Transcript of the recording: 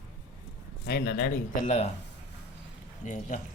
అయిందా డాడీ తెల్లగా?